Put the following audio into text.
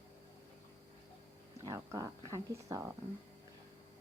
แล้วก็ครั้งที่สอง